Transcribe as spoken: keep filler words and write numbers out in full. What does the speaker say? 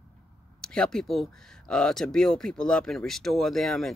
Help people, uh, to build people up and restore them and